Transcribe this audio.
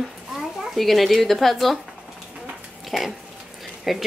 You gonna do the puzzle? Okay. Her